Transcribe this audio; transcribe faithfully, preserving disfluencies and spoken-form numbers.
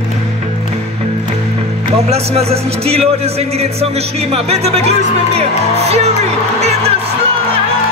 Warum lassen wir das nicht die Leute singen, die den Song geschrieben haben? Bitte begrüßt mit mir Fury in the Slaughterhouse!